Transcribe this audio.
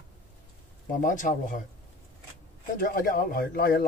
慢慢插落去，跟住壓一壓落去，拉一拉。